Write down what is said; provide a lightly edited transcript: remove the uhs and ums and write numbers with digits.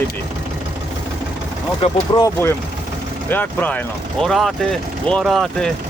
Ну-ка попробуємо. Як правильно? Орати, ворати.